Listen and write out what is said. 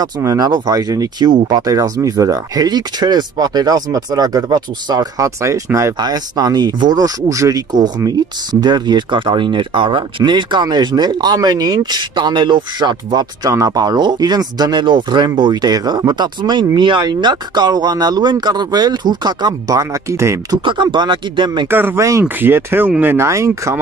Ունենալով հայրենիքի ու պատերազմի վրա։ Հերիք չէր էս պատերազմը ծրագրված ու սարքած էր նաև Հայաստանի որոշ ուժերի կողմից դեռ երկար տարիներ առաջ, ներկաներն էլ ամեն ինչ տանելով շատ վատ ճանապարհով, իրենց դնելով Ռեմբոյի տեղը, մտածում էին միայնակ կարողանալու են կռվել թուրքական բանակի դեմ։ Թուրքական բանակի դեմ մենք կռվեինք, եթե ունենայինք։